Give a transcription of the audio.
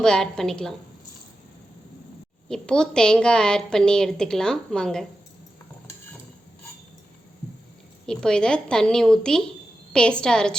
Add பண்ணிக்கலாம். இப்போது தேங்காய் ஆட் பண்ணி எடுத்துக்கலாம் வாங்க. இப்போ இதை தண்ணி ஊற்றி பேஸ்ட்டாக அரைச்சி.